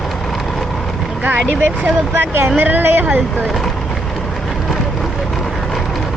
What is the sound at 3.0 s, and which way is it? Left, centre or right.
Speech, right.